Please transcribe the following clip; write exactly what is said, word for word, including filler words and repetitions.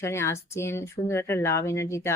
আসছেন, সুন্দর একটা লাভ এনার্জিতে।